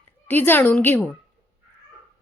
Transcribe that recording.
ती जाणून घेऊ.